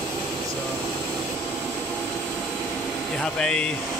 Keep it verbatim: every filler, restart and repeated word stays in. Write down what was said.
So you have a